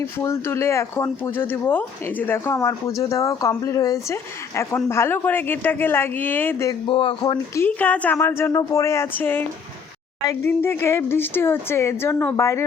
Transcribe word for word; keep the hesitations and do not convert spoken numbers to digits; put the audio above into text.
ফুল তুলে এখন পুজো দিব। এই যে দেখো, আমার পুজো দেওয়া কমপ্লিট হয়েছে। এখন ভালো করে গেটটাকে লাগিয়ে দেখবো এখন কি কাজ আমার জন্য পড়ে আছে। একদিন থেকে বৃষ্টি হচ্ছে, এর জন্য বাইরে।